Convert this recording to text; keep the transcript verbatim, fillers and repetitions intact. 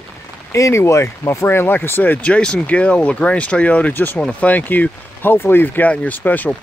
Anyway, my friend, like I said, Jason Gale, LaGrange Toyota, just want to thank you. Hopefully you've gotten your special